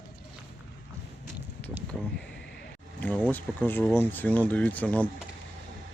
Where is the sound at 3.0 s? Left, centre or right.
Centre.